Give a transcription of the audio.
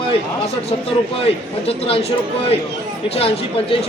65, 70 रुपये, 75, 80 रुपये, 180, 85.